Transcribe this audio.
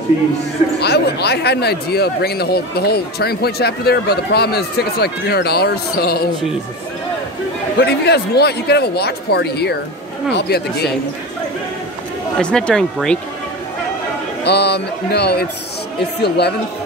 I had an idea of bringing the whole Turning Point chapter there, but the problem is tickets are like $300. So Jesus. But if you guys want, you could have a watch party here. I'll be at the game. Isn't it during break? No, it's the 11th.